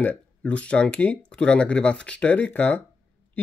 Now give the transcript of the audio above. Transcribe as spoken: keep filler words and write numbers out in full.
Lustrzanki, która nagrywa w cztery K.